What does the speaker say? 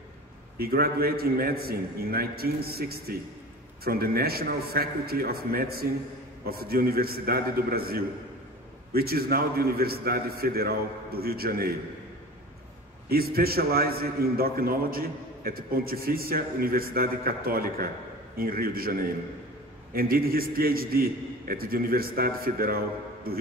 He graduated in medicine in 1960 from the National Faculty of Medicine of the Universidade do Brasil, which is now the Universidade Federal do Rio de Janeiro. He specialized in endocrinology at Pontifícia Universidade Católica in Rio de Janeiro and did his PhD at the Universidade Federal do Rio.